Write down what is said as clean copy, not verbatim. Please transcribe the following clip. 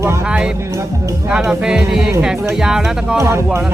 ห่วงไทย งานประเพณีแข่งเรือยาวและตะกร้อลอดห่วงนะ